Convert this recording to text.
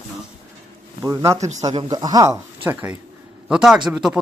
Bo na tym stawiam. Aha, czekaj. No tak, żeby to.